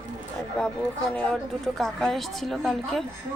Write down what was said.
আর বাবু ওখানে, ওর দুটো কাকা এসেছিল কালকে।